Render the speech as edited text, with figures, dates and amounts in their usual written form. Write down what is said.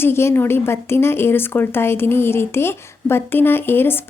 ಹೀಗೆ ನೋಡಿ ಬತ್ತಿನ ಏರಿಸ್ಕೊಳ್ತಾ ಇದ್ದೀನಿ. ಈ ರೀತಿ ಬತ್ತಿನ ಏರಿಸ್ಬಿಟ್ಟು.